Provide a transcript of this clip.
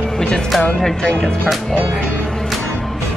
We just found her drink is purple.